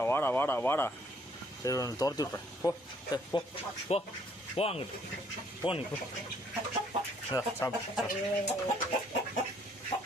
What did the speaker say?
வாடா வாடா வாடா. சரி, உன்னை துரத்தி விட்றேன். போ, சரி, போ போ போ, அங்கிட்டு போ, நீ போ. இந்தா, சாப்பிடு சாப்பிடு.